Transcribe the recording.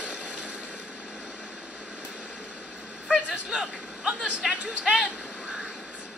Princess, look! On the statue's head! What?